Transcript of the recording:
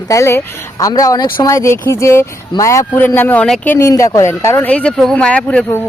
তাহলে আমরা অনেক সময় দেখি যে মায়াপুরের নামে অনেকে নিন্দা করেন, কারণ এই যে প্রভু মায়াপুরের প্রভু।